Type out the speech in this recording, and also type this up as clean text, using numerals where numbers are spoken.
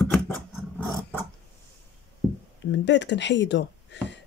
من بعد كنحيدو.